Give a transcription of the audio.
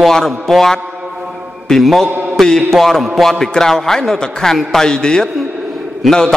រំពាត់ពីមុខ 2000 រំពាត់ពីក្រៅ ហើយនៅតែខន្តីទៀត នៅតែ។